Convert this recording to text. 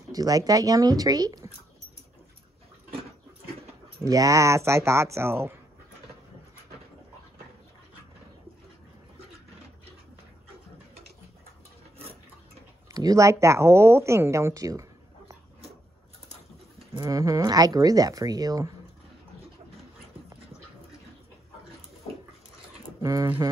Do you like that yummy treat? Yes, I thought so. You like that whole thing, don't you? Mm-hmm. I grew that for you. Mm-hmm.